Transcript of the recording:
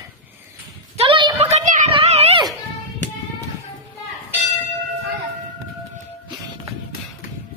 चलो ये पकड़ने आ रहा है।